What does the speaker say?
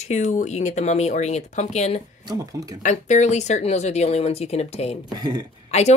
2. You can get the mummy or you can get the pumpkin. I'm a pumpkin. I'm fairly certain those are the only ones you can obtain. I don't